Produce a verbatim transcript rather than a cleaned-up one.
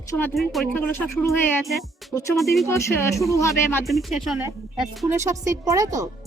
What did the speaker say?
উচ্চ মাধ্যমিক পরীক্ষাগুলো সব শুরু হয়ে গেছে, উচ্চ মাধ্যমিকও শুরু হবে মাধ্যমিক শেষ হলে। স্কুলে সব সিট পড়ে তো।